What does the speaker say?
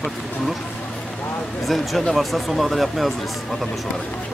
Kooperatif kurulur. Bize düşen ne varsa sonuna kadar yapmaya hazırız vatandaş olarak.